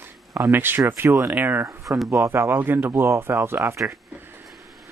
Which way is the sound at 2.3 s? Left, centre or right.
Right.